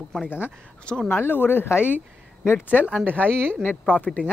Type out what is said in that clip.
Book பண்ணிக்காங்க. So நல்ல ஒரு high net sale and high net ப்ராஃபிட்டுங்க.